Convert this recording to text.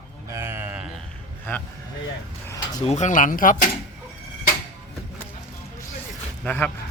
นะ ฮะ ดูข้างหลังครับ นะครับ